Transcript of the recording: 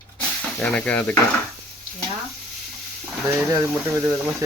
எனக்கும் அதுக்கும். டெய்லி அது மட்டும் வித விதமாக.